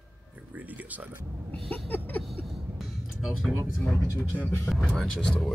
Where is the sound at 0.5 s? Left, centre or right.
Right.